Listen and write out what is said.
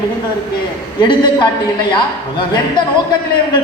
மிகுந்ததற்கு எடுத்துக்காட்டு இல்லையா? அதானே. எந்த நோக்கத்திலே இவர்கள்